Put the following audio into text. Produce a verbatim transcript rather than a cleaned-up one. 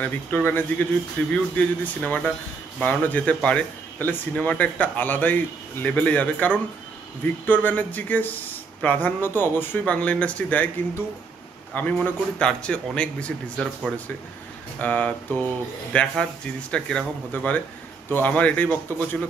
মানে ভিক্টর ব্যানার্জিকে যদি ট্রিবিউট দিয়ে যদি সিনেমাটা বানানো যেতে পারে, তাহলে সিনেমাটা একটা আলাদাই লেভেলে যাবে। কারণ ভিক্টর ব্যানার্জিকে প্রাধান্য তো অবশ্যই বাংলা ইন্ডাস্ট্রি দেয়, কিন্তু আমি মনে করি তার চেয়ে অনেক বেশি ডিজার্ভ করে সে। তো দেখার জিনিসটা কীরকম হতে পারে। তো আমার এটাই বক্তব্য ছিল।